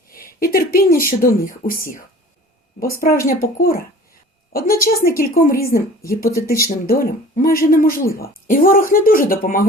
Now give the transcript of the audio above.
І терпіння щодо них усіх. Бо справжня покора одночасно кільком різним гіпотетичним долям майже неможлива. І ворог не дуже допомагає.